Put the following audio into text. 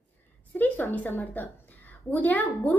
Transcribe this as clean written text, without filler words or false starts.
Shri Swami Samarth. उद्या गुरु.